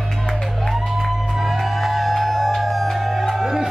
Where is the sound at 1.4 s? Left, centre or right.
Centre.